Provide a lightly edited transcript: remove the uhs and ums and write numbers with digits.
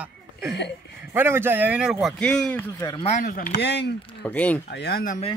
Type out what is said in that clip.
Bueno, muchachos, ya vino el Joaquín, sus hermanos también. Joaquín. Allá andan, ve.